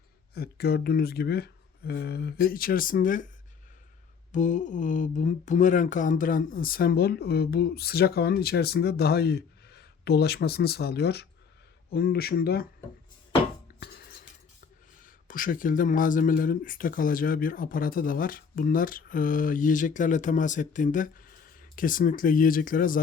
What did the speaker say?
Evet, gördüğünüz gibi ve içerisinde bu bumerangı andıran sembol bu sıcak havanın içerisinde daha iyi dolaşmasını sağlıyor. Onun dışında bu şekilde malzemelerin üstte kalacağı bir aparatı da var. Bunlar yiyeceklerle temas ettiğinde kesinlikle yiyeceklere zarar